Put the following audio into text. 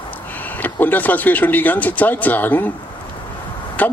Und das, was wir schon die ganze Zeit sagen, kann